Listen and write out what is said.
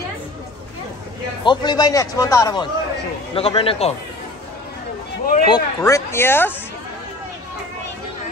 Hopefully by next month, other month. No go bring them come. Cook it, yes.